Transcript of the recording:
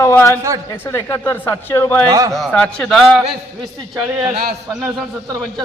61, 71, 700 रुपये, 710, 20, 30, 40, 50, 60, 70, 75.